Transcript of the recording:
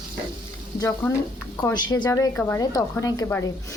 যখন কষে যাবে একেবারে, তখন একেবারে।